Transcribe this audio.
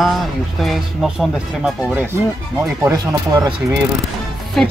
Y ustedes no son de extrema pobreza, ¿no? Y por eso no puede recibir. Sí.